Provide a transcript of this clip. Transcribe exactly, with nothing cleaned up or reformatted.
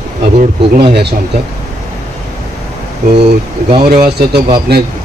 Abu road पूगणो है शाम तक। तो गांव रे वास्ते तो आपने।